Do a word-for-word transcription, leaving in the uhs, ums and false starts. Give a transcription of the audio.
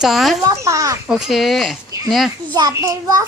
จ๊ะ แปลว่าปาก โอเค เนี่ย อย่าเป็นว่า